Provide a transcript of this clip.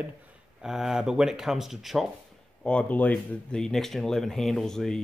But when it comes to chop, I believe that the NexGen 11 handles the